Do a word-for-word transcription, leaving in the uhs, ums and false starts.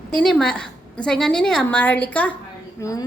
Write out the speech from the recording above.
Ini ma unsay nga nini ah, Maharlika. Mm.